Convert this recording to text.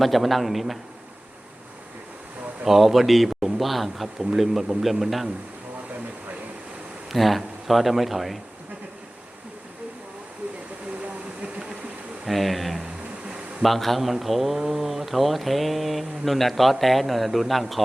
มันจะมานั่งอย่างนี้ไหม อ๋อพอดีผมว่างครับ ผมเลยมานั่ง นะท้อแต่ไม่ถอย บางครั้งมันท้อแท้นู่นนะท้อแท้นู่นนะดูนั่งคอ